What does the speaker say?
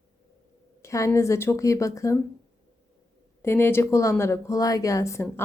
Kendinize çok iyi bakın. Deneyecek olanlara kolay gelsin.